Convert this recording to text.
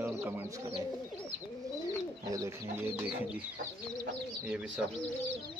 और कमेंट्स करें। ये देखें जी, ये भी सब।